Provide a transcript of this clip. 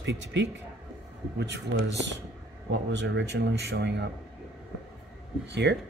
Peak to peak, which was what was originally showing up here.